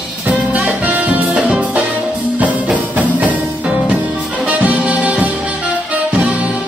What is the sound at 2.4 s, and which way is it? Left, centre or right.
Music, right.